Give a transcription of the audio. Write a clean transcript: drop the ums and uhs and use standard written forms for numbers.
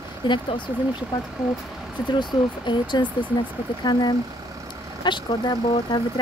Jednak to osłodzenie w przypadku cytrusów często jest jednak spotykane, a szkoda, bo ta